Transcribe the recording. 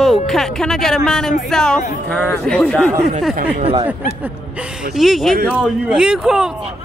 Oh, can I get a man himself? You can't put that on the camera like. You call.